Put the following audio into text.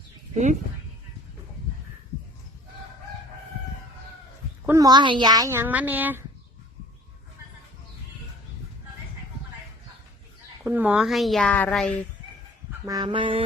หืม คุณหมอให้ยาอหยังมาเนี่ย คุณหมอให้ยาอะไร มาไหม